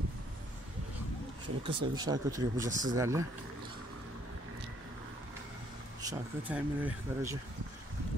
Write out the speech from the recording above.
Şöyle kısa bir Şarköy turu yapacağız sizlerle. Şarköy Terminali garajı.